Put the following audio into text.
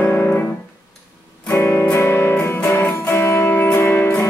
(no speech)